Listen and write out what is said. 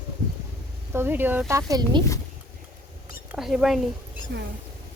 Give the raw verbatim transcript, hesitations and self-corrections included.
तो व्हिडिओ टाकेल मी. अशी बायनी. हम्म.